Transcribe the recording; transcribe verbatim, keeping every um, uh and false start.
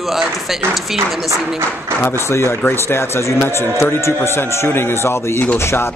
Uh, defe- defeating them this evening. Obviously, uh, great stats, as you mentioned, thirty-two percent shooting is all the Eagles shot.